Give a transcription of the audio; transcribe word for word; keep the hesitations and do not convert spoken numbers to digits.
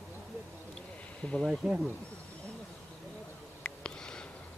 Şu Balay Şeyh mi?